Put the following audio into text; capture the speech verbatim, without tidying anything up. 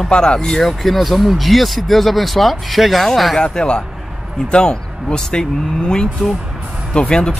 Desamparados. E é o que nós vamos um dia, se Deus abençoar, chegar lá. Chegar até lá. Então, gostei muito. Tô vendo.